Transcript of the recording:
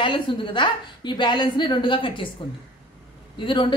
Balance ఉంది కదా, ఈ బ్యాలెన్స్ని రెండుగా కట్ చేసుకోండి. ఇది రెండు.